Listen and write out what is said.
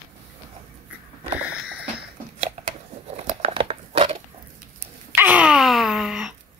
Ah!